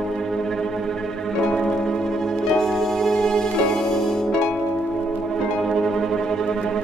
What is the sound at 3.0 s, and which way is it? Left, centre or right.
Music, centre.